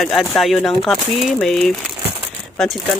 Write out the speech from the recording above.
Nag-add tayo ng kape, may pansit.